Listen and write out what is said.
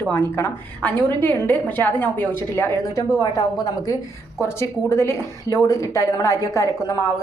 വാങ്ങിക്കണം. 500-ന്റെ ഉണ്ട്, പക്ഷേ അത് ഞാൻ ഉപയോഗിച്ചിട്ടില്ല. 750 വാട്ടാകുമ്പോൾ നമുക്ക് കുറച്ച് കൂടുതൽ ലോഡ് ഇട്ടാൽ നമ്മൾ അരിയൊക്കെ അരക്കുന്ന മാവ്.